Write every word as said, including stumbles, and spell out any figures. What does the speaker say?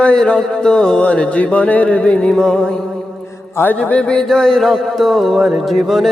রক্ত আর জীবনের বিনিময়, আসবে বিজয় রক্ত আর জীবনের।